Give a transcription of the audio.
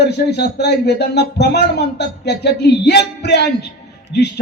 दर्शनशास्त्र आहे, वेदांना प्रमाण मानतात, त्याच्यातली एक ब्रँच जी.